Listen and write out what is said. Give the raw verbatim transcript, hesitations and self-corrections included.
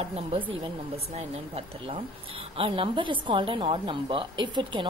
Numbers, even நம்பர்ஸ்னால் என்னன்னு பார்த்துடலாம். Number is called an odd number if it cannot.